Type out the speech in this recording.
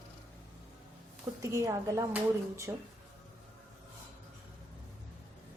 ಕುತ್ತಿಗೆಯ ಅಗಲ 3 ಇಂಚು.